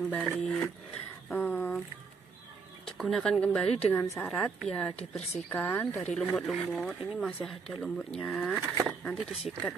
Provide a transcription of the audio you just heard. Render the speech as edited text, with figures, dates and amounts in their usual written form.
Kembali. Digunakan kembali dengan syarat ya dibersihkan dari lumut-lumut. Ini masih ada lumutnya, nanti disikat.